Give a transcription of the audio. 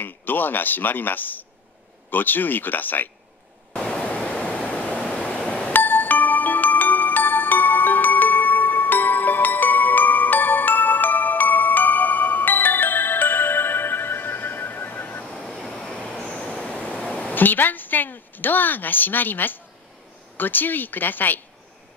ドアが閉まります。ご注意ください。 2番線ドアが閉まります。ご注意ください。